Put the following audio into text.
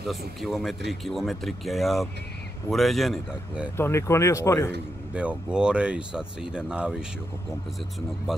Da su kilometri i kilometri keja uređeni, dakle. To niko nije sporio. Ovaj deo gore i sad se ide naviše oko kompenzacionog.